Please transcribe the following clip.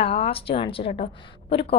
Last കാണിച്ചു കേട്ടോ. അപ്പോൾ ഒരു